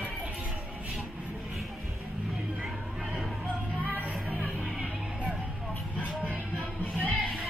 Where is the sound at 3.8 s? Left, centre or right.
Right.